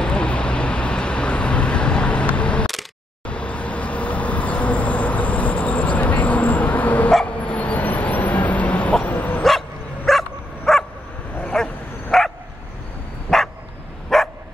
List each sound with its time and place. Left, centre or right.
0.0 s vehicle: centre
7.2 s a sound: left
9.4 s bow-wow: centre
13.3 s dog: centre